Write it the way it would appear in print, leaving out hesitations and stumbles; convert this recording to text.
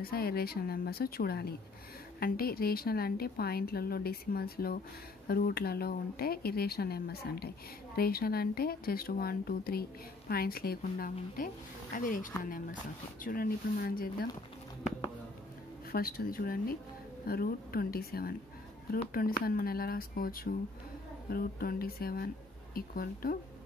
Irrational numbers చూడాలి. అంటే rational అంటే పాయింట్లలో, డెసిమల్స్లో, రూట్లలో ఉంటే ఇర్రేషనల్ నెంబర్స్ అంటే. రేషనల్ అంటే జస్ట్ 1 2 3 పాయింట్స్ లేకుండా ఉంటే అవి రేషనల్ నెంబర్స్ అవుతాయి. చూడండి, ఇప్పుడు మనం చేద్దాం. ఫస్ట్ చూడండి, √27. √27 మనం ఎలా రాసుకోవచ్చు? √27 equal to